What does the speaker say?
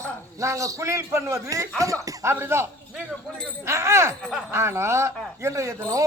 நாங்க குளியல் பண்ணுவது அப்படிதான். ஆனா இன்றைய தினம்.